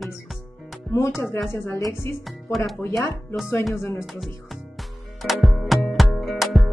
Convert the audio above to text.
Muchas gracias, Alexis, por apoyar los sueños de nuestros hijos.